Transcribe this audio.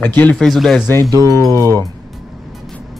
Aqui ele fez o desenho do...